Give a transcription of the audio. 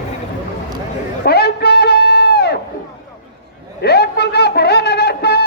एक मुलगा बुऱ्हानगरचा.